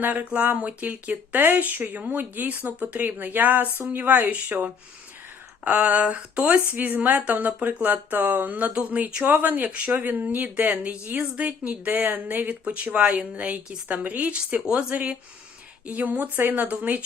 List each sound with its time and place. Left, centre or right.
0.0 s speech: right